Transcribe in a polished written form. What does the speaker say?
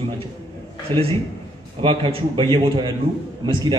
ናቸው። ስለዚህ እባካችሁ በየቦታው ያሉ መስጊድ።